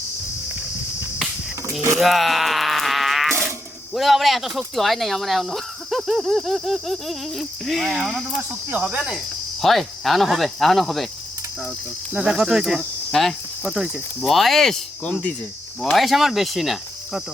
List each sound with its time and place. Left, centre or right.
2.0 s wail: centre
3.9 s speech: centre
8.9 s cricket: centre
9.6 s speech: centre
12.1 s cricket: centre
13.7 s speech: centre
15.0 s speech: centre
15.8 s speech: centre